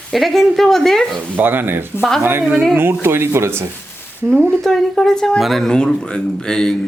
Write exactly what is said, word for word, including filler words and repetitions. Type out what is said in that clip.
এটা কিন্তু ওদের বাগানের, মানে বাগানে, মানে- নূর তৈরি করেছে। নূর তৈরি করেছে মানে নূর এই।